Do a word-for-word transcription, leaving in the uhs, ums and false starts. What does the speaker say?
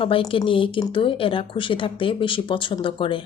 সবাইকে নিয়েই কিন্তু এরা খুশি থাকতে বেশি পছন্দ করে।